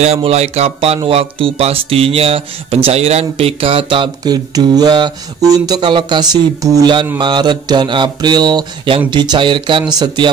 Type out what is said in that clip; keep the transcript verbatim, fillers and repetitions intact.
Mulai kapan waktu pastinya pencairan P K tahap kedua untuk alokasi bulan Maret dan April yang dicairkan setiap